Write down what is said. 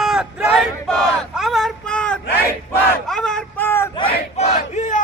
Right path. Our path. Right path. Our path. Right path.